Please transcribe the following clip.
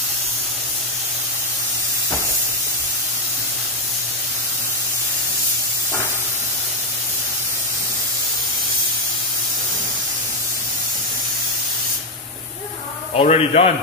Already done.